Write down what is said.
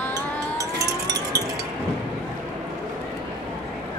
(no speech)